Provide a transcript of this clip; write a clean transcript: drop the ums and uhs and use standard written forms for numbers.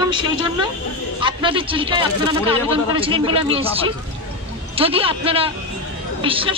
সেই জন্য আপনাদের চিঠিটায় আপনারা আমাকে আবেদন করেছিলেন বলে আমি এসেছি। যদি আপনারা বিশ্বাস